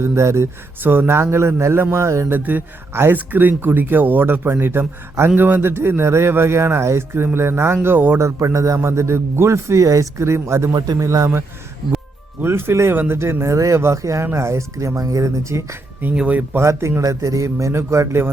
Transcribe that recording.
இருந்தார். ஸோ நாங்களும் நல்லமாக எடுத்து ஐஸ்கிரீம் குடிக்க ஆர்டர் பண்ணிட்டோம். அங்கே வந்துட்டு நிறைய வகையான ஐஸ்கிரீமில் நாங்கள் ஆர்டர் பண்ணதாக வந்துட்டு குல்ஃபி ஐஸ்கிரீம். அது மட்டும் இல்லாமல் குல்ஃபிலே வந்துட்டு நிறைய வகையான ஐஸ்கிரீம் அங்கே இருந்துச்சு. நீங்கள் போய் பார்த்தீங்கன்னா தெரியும், மெனு கார்ட்லேயே.